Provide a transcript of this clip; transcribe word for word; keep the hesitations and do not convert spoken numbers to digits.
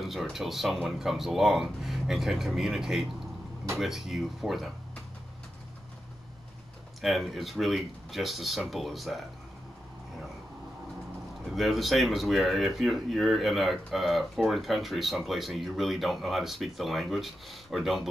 Or till someone comes along and can communicate with you for them. And it's really just as simple as that. You know, they're the same as we are. If you're you're in a, a foreign country someplace and you really don't know how to speak the language or don't.